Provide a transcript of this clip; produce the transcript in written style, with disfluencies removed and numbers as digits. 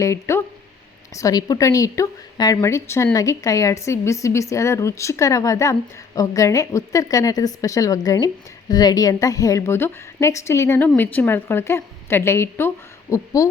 ಹಿಟ್ಟು, ಸಾರಿ, ಪುಟಾಣಿ ಹಿಟ್ಟು ಆ್ಯಡ್ ಮಾಡಿ ಚೆನ್ನಾಗಿ ಕೈ ಆಡಿಸಿ ಬಿಸಿ ಬಿಸಿಯಾದ ರುಚಿಕರವಾದ ಒಗ್ಗರಣೆ, ಉತ್ತರ ಕರ್ನಾಟಕದ ಸ್ಪೆಷಲ್ ಒಗ್ಗರಣೆ ರೆಡಿ ಅಂತ ಹೇಳ್ಬೋದು. ನೆಕ್ಸ್ಟ್ ಇಲ್ಲಿ ನಾನು ಮಿರ್ಚಿ ಮಾಡ್ಕೊಳ್ಳೋಕ್ಕೆ ಕಡಲೆ ಹಿಟ್ಟು, ಉಪ್ಪು.